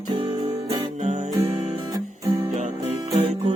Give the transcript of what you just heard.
เจอวันไหน อยากให้ใครคน